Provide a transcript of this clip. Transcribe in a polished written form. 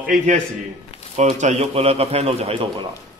ATS 個掣喐嘅啦，個 panel 就喺度噶啦。